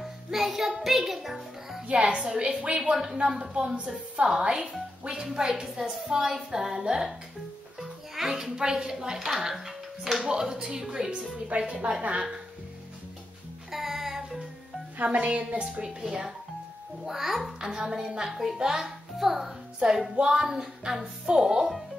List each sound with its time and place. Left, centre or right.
0.0 s child singing: centre
0.7 s a child's voice: centre
1.9 s a woman's voice: right
2.8 s a woman's voice: centre
7.8 s music: centre
8.4 s a woman's voice: centre
11.3 s speech: right
13.7 s music: centre
15.0 s speech: right
16.0 s a woman's voice: centre
17.0 s speech: centre
17.6 s speech: centre